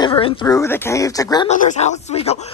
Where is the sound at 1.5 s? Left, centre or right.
Left.